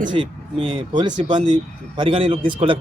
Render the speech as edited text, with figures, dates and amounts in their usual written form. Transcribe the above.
మీ police సిబ్బంది పరిగణనలోకి తీసుకోలేక.